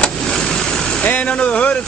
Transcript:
And under the hood, it's